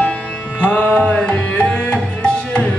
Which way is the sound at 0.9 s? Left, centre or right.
Left.